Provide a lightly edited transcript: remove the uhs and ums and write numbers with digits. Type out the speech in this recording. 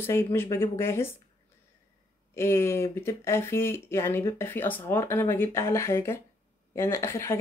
سايب مش بجيبه جاهز. بتبقى في يعني بيبقى في أسعار، أنا بجيب أعلى حاجة، يعني آخر حاجة.